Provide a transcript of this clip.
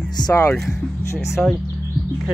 So, as you can see,